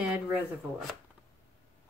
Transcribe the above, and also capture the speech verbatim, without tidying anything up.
Ned Reservoir.